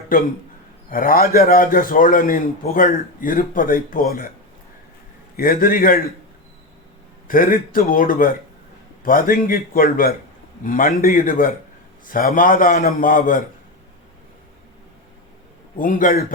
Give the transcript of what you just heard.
மட்டும் ராஜராஜ சோழனின் புகழ் இருப்பதைப் போல. எதிரிகள் தெரித்து ஓடுவர், பதுங்கிக் கொள்வர், மண்டியிடுவர், சமாதானம் ஆவர். உங்கள்.